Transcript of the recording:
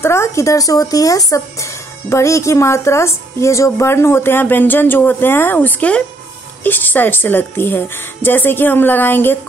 मात्रा किधर से होती है? सब बड़ी की मात्रा ये जो वर्ण होते हैं, व्यंजन जो होते हैं, उसके इस साइड से लगती है। जैसे कि हम लगाएंगे।